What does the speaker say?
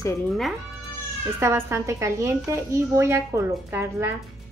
Glicerina. Está bastante caliente y voy a colocarla.